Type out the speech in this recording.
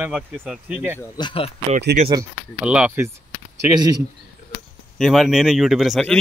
वक्त के साथ, ठीक है। तो ठीक है सर, अल्लाह हाफिज़। ठीक है जी, ये हमारे नए नए यूट्यूबर हैं सर।